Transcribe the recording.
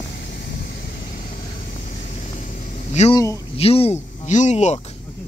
You look.